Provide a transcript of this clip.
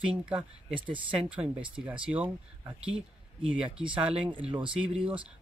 Finca, este centro de investigación aquí, y de aquí salen los híbridos.